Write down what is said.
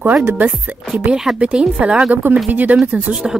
Card بس كبير حبتين. فلو عجبكم الفيديو ده ما تنسوش تحطوا.